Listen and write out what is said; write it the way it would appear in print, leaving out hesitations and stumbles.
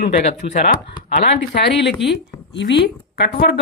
ఉంటాయి కదా చూసారా, అలాంటి శారీలకి ఇవి కట్ వర్క్.